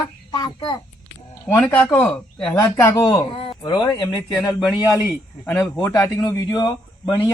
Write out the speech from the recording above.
કાકો. કોણ કાકો? પહેલા જ કાકો, બરોબર. એમની ચેનલ બની આલી અને હો ટાટિંગ નો વિડીયો બની.